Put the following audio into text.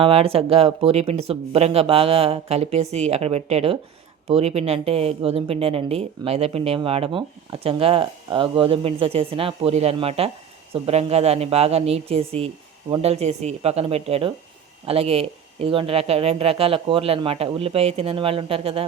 వాడు చక్కగా పూరీ పిండి శుభ్రంగా బాగా కలిపేసి అక్కడ పెట్టాడు. పూరీ పిండి అంటే గోధుమ పిండేనండి, మైదా పిండి ఏం వాడము. అచ్చంగా గోధుమ పిండితో చేసిన పూరీలు అనమాట. శుభ్రంగా దాన్ని బాగా నీట్ చేసి ఉండలు చేసి పక్కన పెట్టాడు. అలాగే ఇదిగోండి రెండు రకాల కూరలు అనమాట. ఉల్లిపాయ తినని వాళ్ళు ఉంటారు కదా,